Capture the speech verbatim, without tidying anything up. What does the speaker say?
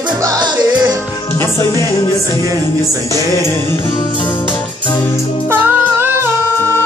Everybody. Yes, I am, yes, I am, yes, I am.